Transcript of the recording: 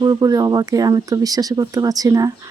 পুরোপুরি অবাকে, আমি তো বিশ্বাসই করতে পারছি না।